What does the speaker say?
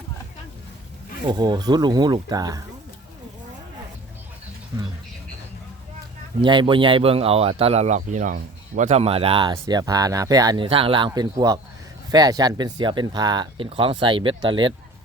โอ้โห สุดลูกหูลูกตา ใหญ่บ่ใหญ่เบิ่งเอาอะ แต่ละล็อกพี่น้อง บ่ธรรมดา เสื้อผ้าหน้าแพร อันนี้ทางล่างเป็นพวกแฟชั่น เป็นเสื้อเป็นผ้า เป็นของใช้เบ็ดเตล็ด